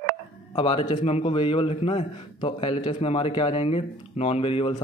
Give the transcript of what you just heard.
अब RHS में हमको वेरिएबल लिखना है, तो LHS में हमारे क्या आ जाएंगे, नॉन वेरिएबल्स।